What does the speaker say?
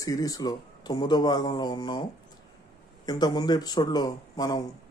సిరీస్లో 9వ భాగంలో ఉన్నాం. ఇంతకుముందు ఎపిసోడ్లో మనం